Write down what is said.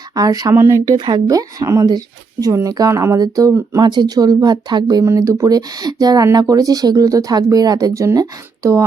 আর সামান্য একটু থাকবে আমাদের জন্যে, কারণ আমাদের তো মাছের ঝোল ভাত থাকবে, মানে দুপুরে যা রান্না করেছি সেগুলো তো থাকবেই রাতের জন্যে। তো।